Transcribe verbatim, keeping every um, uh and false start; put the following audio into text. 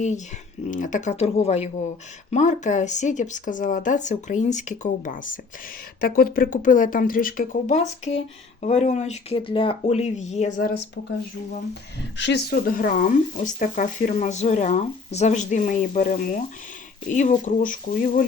Така торгова його марка, сеть, я б сказала, да, це українські ковбаси. Так от, прикупила там трішки ковбаски, вареночки для олів'є, зараз покажу вам. шістсот грам, ось така фірма «Зоря», завжди ми її беремо. І в окрошку, і в